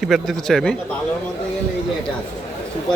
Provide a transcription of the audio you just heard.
Bat দেখতে চাই আমি। ভালোর মধ্যে গেলে এই যে এটা আছে সুপার।